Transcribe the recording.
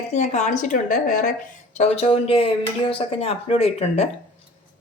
നേരത്തെ ഞാൻ കാണിച്ചിട്ടുണ്ട്. വേറെ ചൗ ചൗവിന്റെ വീഡിയോസൊക്കെ ഞാൻ അപ്ലോഡ് ചെയ്തിട്ടുണ്ട്.